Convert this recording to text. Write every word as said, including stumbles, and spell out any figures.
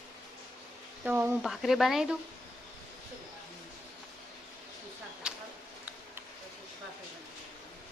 તો હું ભાખરી બનાવી દઉં.